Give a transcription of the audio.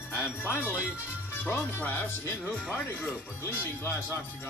And finally, Chromecraft's Hinhu Party Group, a gleaming glass octagon.